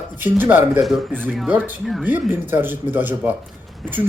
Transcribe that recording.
İkinci mermide 424. Niye beni tercih etmedi acaba? Üçüncü